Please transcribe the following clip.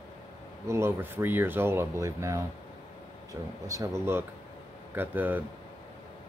A little over 3 years old, I believe now. So let's have a look. Got the